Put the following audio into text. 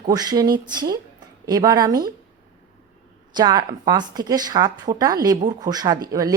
কষিয়ে নিচ্ছি। এবার আমি 4-5 থেকে 7 ফোঁটা লেবুর খোসা।